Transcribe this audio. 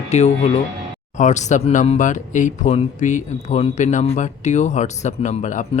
টিও হলো WhatsApp number, এই ফোনপে নাম্বারটিও হোয়াটসঅ্যাপ নাম্বার। আপনার।